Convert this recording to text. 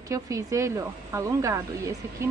Aqui eu fiz ele, ó, alongado, e esse aqui